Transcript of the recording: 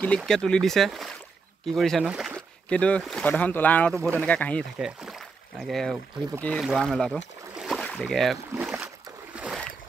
কিলিককৈ তুলি দিছে, কি কৰিছেনো। কিন্তু ফটোখন তোলাৰ আঁৰতো বহুত এনেকৈ কাহিনী থাকে, এনেকৈ ঘূৰি পকি লোৱা মেলাটো। গতিকে।